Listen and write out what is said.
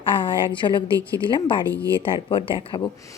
এক ঝলক দেখিয়ে দিলাম, বাড়ি গিয়ে তারপর দেখাবো।